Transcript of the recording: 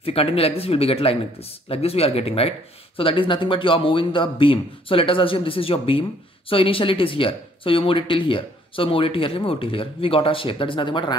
If you continue like this, we will be get like this. Like this we are getting, right? So that is nothing but you are moving the beam. So let us assume this is your beam. So initially it is here. So you moved it till here. So move it here, you move it till here. We got our shape. That is nothing but